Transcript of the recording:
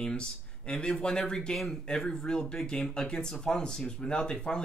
And they've won every game, every real big game against the finals teams. But now they finally